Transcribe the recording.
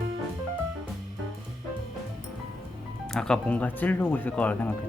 아까 뭔가 찌르고 있을 거라 생각했.